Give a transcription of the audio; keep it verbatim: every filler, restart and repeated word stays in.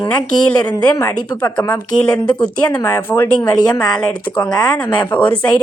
கீழேருந்து மடிப்பு பக்கமாக கீழேருந்து குத்தி அந்த ம ஃபோல்டிங் வழியாக மேலே எடுத்துக்கோங்க. நம்ம இப்போ ஒரு சைடு.